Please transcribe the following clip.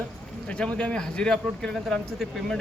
त्याच्यामध्ये आम्ही हजेरी अपलोड केल्यानंतर आमचं ते पेमेंट.